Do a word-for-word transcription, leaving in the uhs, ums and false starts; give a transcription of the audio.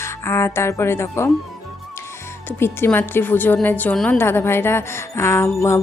আর তারপরে দেখো, তো পিতৃমাতৃ পূজনের জন্য দাদাভাইরা।